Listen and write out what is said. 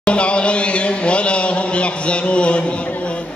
عليهم ولا هم يحزنون.